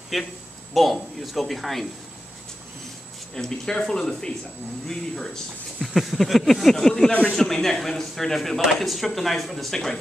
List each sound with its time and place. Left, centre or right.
0.1 s speech: centre
3.3 s a man's voice: centre
7.1 s speech: left
7.3 s a man's voice: centre